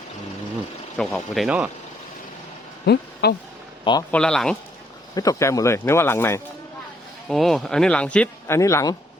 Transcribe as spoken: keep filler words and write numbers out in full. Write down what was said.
อืมส่งของผู้ใดเนาะ หึเอ้าอ๋อคนละหลัง ไม่ตกใจหมดเลยนึกว่าหลังไหน โอ้อันนี้หลังชิด อันนี้หลัง